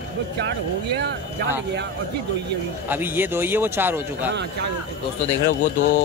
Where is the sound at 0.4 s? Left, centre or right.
Right.